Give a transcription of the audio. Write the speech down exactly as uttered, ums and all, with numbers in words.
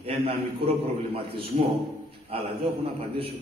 Ένα μικρό προβληματισμό, αλλά δεν έχω να απαντήσω.